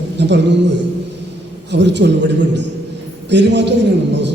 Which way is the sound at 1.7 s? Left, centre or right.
Right.